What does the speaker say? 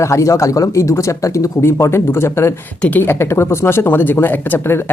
হারিয়ে যাওয়া কালিকলম, এই দুটো চ্যাপ্টার কিন্তু খুবই ইম্পর্টেন্ট। দুটো চ্যাপ্টারের থেকেই একটা একটা করে প্রশ্ন আসে। তোমাদের যে কোনো একটা চ্যাপ্টারের।